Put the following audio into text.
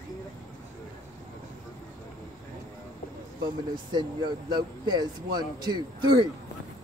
Vámonos, Senor Lopez. 1, 2, 3.